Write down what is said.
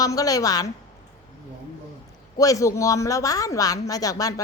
อมก็เลยหวาน กล้วยสุกงอมแล้วหวานหวานมาจากบ้าน